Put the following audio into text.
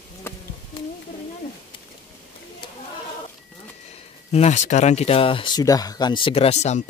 Nah, sekarang kita sudah akan segera sampai.